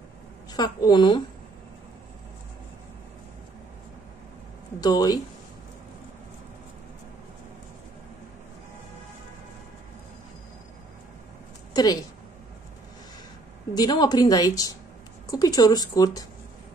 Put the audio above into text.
Și fac 1, 2, 3. Din nou mă prind aici cu piciorul scurt.